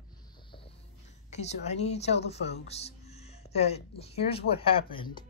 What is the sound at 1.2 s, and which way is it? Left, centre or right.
Speech, left.